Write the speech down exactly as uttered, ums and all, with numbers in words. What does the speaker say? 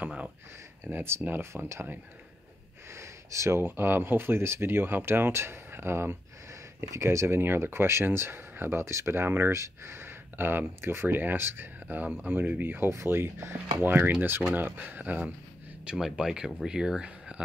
Come out, and that's not a fun time. So um, hopefully this video helped out. Um, if you guys have any other questions about the speedometers, um, feel free to ask. Um, I'm gonna be hopefully wiring this one up um, to my bike over here.